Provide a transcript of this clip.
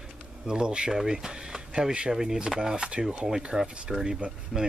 The little Chevy. Heavy Chevy needs a bath too. Holy crap, it's dirty, but anyway.